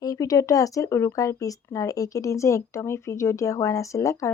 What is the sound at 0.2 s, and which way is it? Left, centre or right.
A woman's voice, left.